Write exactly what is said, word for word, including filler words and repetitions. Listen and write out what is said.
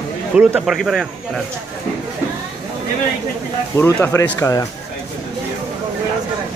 Fruta, por aquí para allá. Para allá. Fruta fresca, vea.